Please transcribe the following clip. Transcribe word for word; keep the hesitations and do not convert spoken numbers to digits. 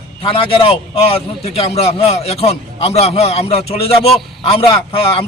থানা ঘেরাও আহ, থেকে আমরা হ্যাঁ, এখন আমরা হ্যাঁ, আমরা চলে যাব। আমরা হ্যাঁ, আমরা।